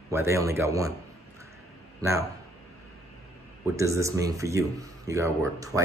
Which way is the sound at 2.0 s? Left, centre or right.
Centre.